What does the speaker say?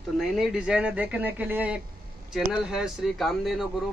तो नई नई डिजाइनें देखने के लिए एक चैनल है श्री कामधेनु ग्रुप।